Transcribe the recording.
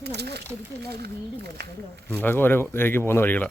അതൊക്കെ ഓരോ ഇതിലേക്ക് പോകുന്ന വഴികളാണ്.